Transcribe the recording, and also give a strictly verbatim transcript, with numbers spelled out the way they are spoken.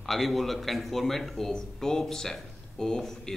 आगे बोल रखा है format of top cell of a।